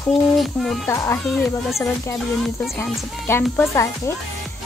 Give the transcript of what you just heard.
खूप मोठा आहे. हे बघा, सगळं कॅपजेमिनीचंच कॅम्पस आहे.